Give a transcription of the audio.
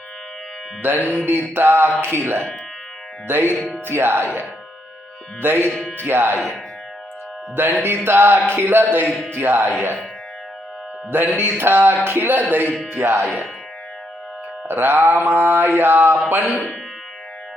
தண்டிதாகில தைத்யாய தைத்யாய தண்டிதாகில தைத்யாய தண்டிதாகில தைத்யாய ராமாயாபன்.